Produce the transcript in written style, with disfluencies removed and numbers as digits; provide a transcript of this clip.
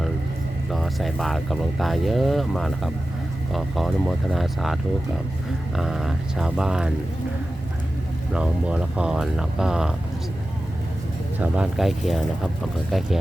รอใส่บาตรกับหลวงตาเยอะมากนะครับ ก็ขออนุโมทนาสาธุกับ ชาวบ้าน หนองบัวละครแล้วก็ ชาวบ้านใกล้เคียงนะครับอำเภอใกล้เคียง